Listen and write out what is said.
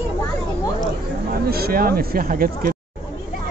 معلش يعني في حاجات كده.